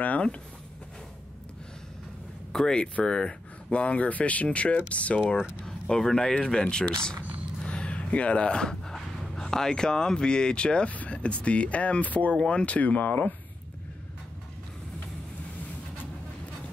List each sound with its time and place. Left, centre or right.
2.5 s speech: left
5.7 s speech: centre
7.6 s a sound: left
9.4 s speech: centre; by 12.4 s left
12.4 s speech: left